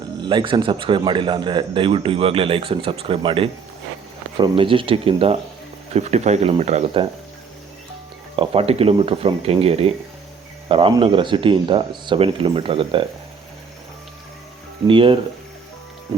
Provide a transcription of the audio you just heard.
Likes and subscribe ಮಾಡಿಲ್ಲ ಅಂದರೆ ದಯವಿಟ್ಟು ಇವಾಗಲೇ likes and subscribe ಮಾಡಿ. ಫ್ರಮ್ ಮೆಜೆಸ್ಟಿಕ್ಕಿಂದ 55 ಕಿಲೋಮೀಟ್ರ್ ಆಗುತ್ತೆ. 40 kilometre from Kengeri. Ramanagara ಸಿಟಿಯಿಂದ 7 kilometre ಆಗುತ್ತೆ. ನಿಯರ್.